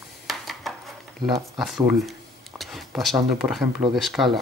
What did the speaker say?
la azul, pasando por ejemplo de escala.